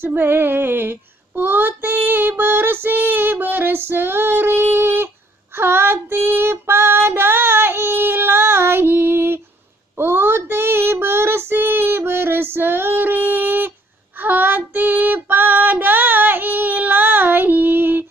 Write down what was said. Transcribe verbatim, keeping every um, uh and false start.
B. Putih bersih berseri hati pada Ilahi. Putih bersih berseri hati pada Ilahi.